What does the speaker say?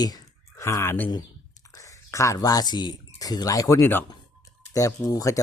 51 คาดว่าสิถืกหลายคนอยู่ดอก แต่ผู้เขาเจ